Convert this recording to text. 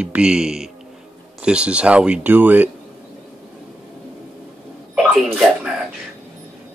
B. This is how we do it. Team deathmatch.